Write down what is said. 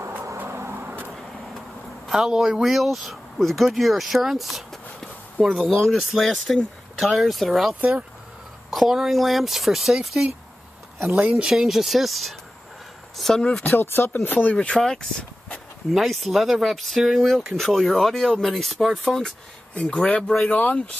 Alloy wheels with Goodyear assurance, one of the longest lasting tires that are out there. Cornering lamps for safety and lane change assist. Sunroof tilts up and fully retracts. Nice leather wrapped steering wheel, control your audio, many smartphones, and grab right on.